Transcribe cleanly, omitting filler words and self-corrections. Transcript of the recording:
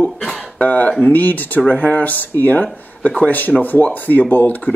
need to rehearse here the question of what Theobald could